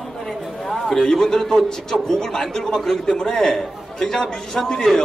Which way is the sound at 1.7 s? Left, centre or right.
Centre.